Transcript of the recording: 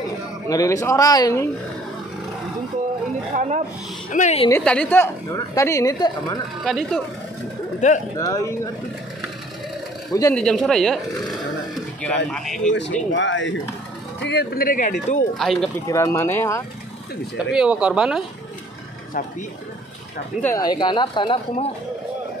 Ngerilis ora ini. Untung ke ini kanap. Emang ini tadi tuh? Tadi ini tuh. Mana? Tadi tuh. Itu. Daing atuh. Hujan di jam sore ya. Pikiran maneh anjing. Ini bener gak itu? Aing kepikiran maneh ha. Tapi eueuh korban euy. Sapi. Ente aya kanap, kanap kumaha?